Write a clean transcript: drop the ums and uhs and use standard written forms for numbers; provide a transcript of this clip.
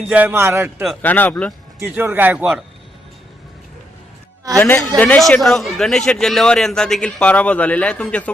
जय महाराष्ट्र. काय नाव आपलं? किशोर गायकवाड. गणेश शेठ जल्लेवार यांचा देखील पराभव झालेला आहे. तुमच्या.